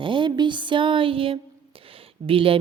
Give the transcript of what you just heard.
Небі сяє. Біля